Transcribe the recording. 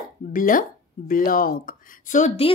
Bl, block. So this.